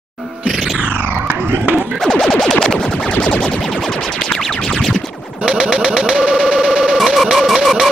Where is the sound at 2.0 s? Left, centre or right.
Left.